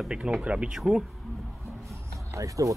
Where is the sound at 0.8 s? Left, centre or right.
Centre.